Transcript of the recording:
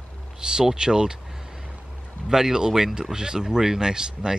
So chilled, very little wind. It was just a really nice